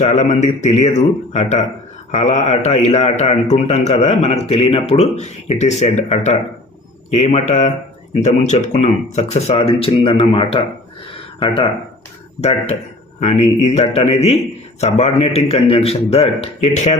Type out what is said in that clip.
చాలామందికి తెలియదు అట. అలా అట, ఇలా అట అంటుంటాం కదా మనకు తెలియనప్పుడు. It is said అట. ఏమట? ఇంతకుముందు చెప్పుకున్నాం, సక్సెస్ సాధించిందన్నమాట అట. దట్ అని, ఇది దట్ అనేది subordinating conjunction. That it has.